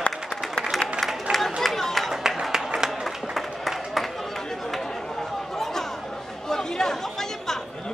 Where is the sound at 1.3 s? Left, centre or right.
Right.